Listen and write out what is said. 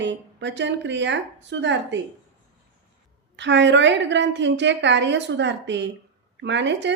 पचनक्रिया सुधारते. थायरॉईड ग्रंथींचे कार्य सुधारते. मानेचे.